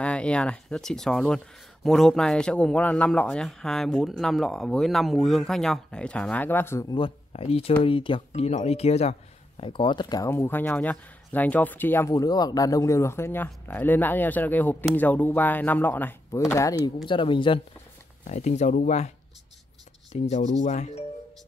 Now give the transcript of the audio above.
AE này, rất xịn sò luôn. Một hộp này sẽ gồm có là 5 lọ nhá, 2 4 5 lọ với 5 mùi hương khác nhau. Đấy, thoải mái các bác sử dụng luôn. Đấy, đi chơi đi tiệc đi nọ đi kia ra. Đấy, có tất cả các mùi khác nhau nhá. Dành cho chị em phụ nữ hoặc đàn ông đều được hết nhá. Đấy, lên mã em sẽ là cái hộp tinh dầu Dubai 5 lọ này với giá thì cũng rất là bình dân. Đấy, tinh dầu Dubai. Tinh dầu Dubai.